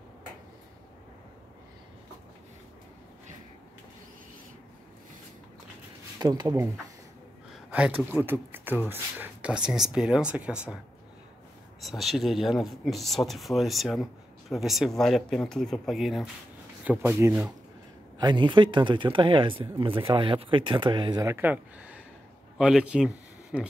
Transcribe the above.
Então tá bom. Ai, tô sem esperança que essa schilleriana solte flor esse ano. Pra ver se vale a pena tudo que eu paguei, né? Que eu paguei, não. Ai, nem foi tanto, R$ 80, né? Mas naquela época R$ 80 era caro. Olha aqui.